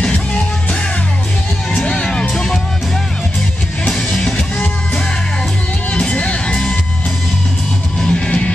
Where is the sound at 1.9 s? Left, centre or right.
Centre.